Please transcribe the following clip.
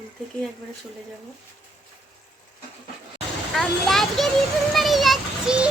থেকেই একবারে চলে যাব। আমরা আজকে দিদুন বাড়ি যাচ্ছি।